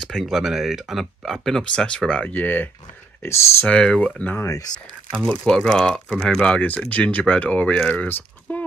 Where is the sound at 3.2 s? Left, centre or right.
Left.